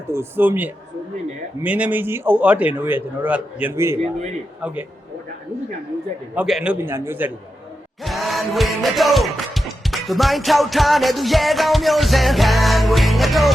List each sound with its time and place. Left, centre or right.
0.1 s a man's voice: centre
4.0 s a man's voice: right
4.6 s a man's voice: centre
6.3 s a man's voice: centre
8.0 s music: centre